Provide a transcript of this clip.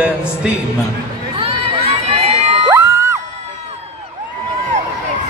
Team.